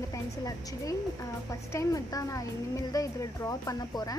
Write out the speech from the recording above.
இந்த pencil actually first time தான் நான் இனிமேல் தான் இதில் ட்ரா பண்ண போகிறேன்.